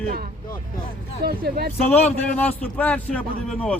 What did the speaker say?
Хто живе Псалом 91 або 90.